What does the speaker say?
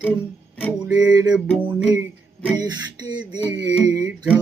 নতুন ফুলের বনে বৃষ্টি দিয়ে।